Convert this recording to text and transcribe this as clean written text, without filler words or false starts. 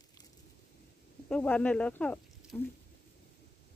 Các bạn này là không.